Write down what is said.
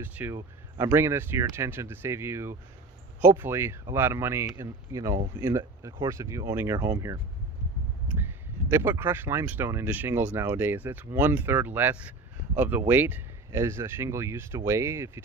To. I'm bringing this to your attention to save you, hopefully, a lot of money in the course of you owning your home here. They put crushed limestone into shingles nowadays. It's 1/3 less of the weight as a shingle used to weigh. If you